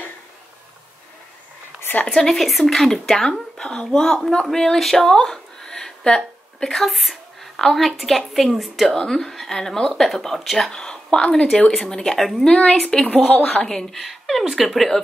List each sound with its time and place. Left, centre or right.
2.0 s a woman's voice: centre
10.7 s speech: centre
12.2 s a woman's voice: centre
12.4 s speech: centre
13.0 s a woman's voice: left
13.7 s a woman's voice: centre